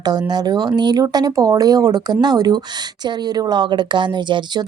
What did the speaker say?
കേട്ടോ. ഇന്നൊരു നീലൂട്ടന് പോളിയോ കൊടുക്കുന്ന ഒരു ചെറിയൊരു വ്ളോഗ് എടുക്കാമെന്ന് വിചാരിച്ചു.